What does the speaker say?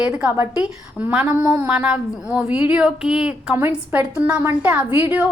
లేదు కాబట్టి మనము మన వీడియోకి కమెంట్స్ పెడుతున్నామంటే ఆ వీడియో.